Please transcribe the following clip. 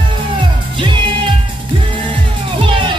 Yeah! Yeah!